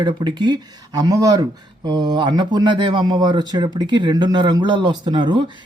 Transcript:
వచ్చేటప్పటికి అమ్మవారు అన్నపూర్ణాదేవి అమ్మవారు వచ్చేటప్పటికి 2.5 అంగుళాల్లో వస్తున్నారు.